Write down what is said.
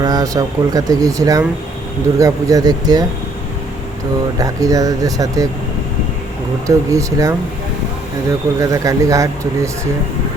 আমরা সব কলকাতায় গিয়েছিলাম দুর্গা পূজা দেখতে। তো ঢাকি দাদাদের সাথে ঘুরতেও গিয়েছিলাম। কলকাতা কালীঘাট চলে এসেছি।